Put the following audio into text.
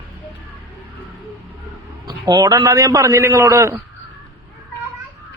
ഓടണ്ടെന്ന് ഞാൻ പറഞ്ഞില്ല നിങ്ങളോട്.